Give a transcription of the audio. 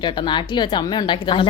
കേട്ടോ. നാട്ടിൽ വെച്ച് അമ്മ ഉണ്ടാക്കി തന്ന.